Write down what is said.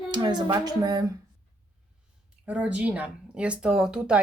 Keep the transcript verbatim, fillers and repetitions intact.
Zobaczmy. Rodzina. Jest to tutaj.